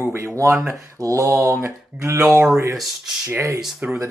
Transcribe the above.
Movie. One long, glorious chase through the